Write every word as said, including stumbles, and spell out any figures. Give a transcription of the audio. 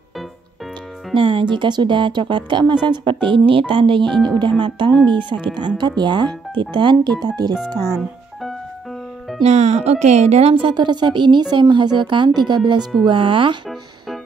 Nah, jika sudah coklat keemasan seperti ini, tandanya ini udah matang, bisa kita angkat ya. Dan kita tiriskan. Nah, oke, dalam satu resep ini saya menghasilkan tiga belas buah.